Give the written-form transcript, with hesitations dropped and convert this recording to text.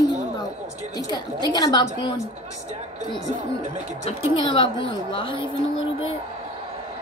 I'm thinking about going live in a little bit.